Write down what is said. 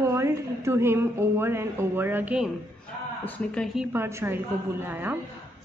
Called to him over and over again. उसने कई बार child को बुलाया।